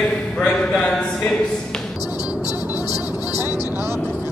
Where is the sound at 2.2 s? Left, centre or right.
Left.